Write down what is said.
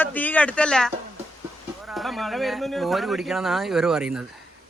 തീ കടുത്തല്ലേ, മോര് കുടിക്കണം എന്നാണ് ഇവർ പറയുന്നത്.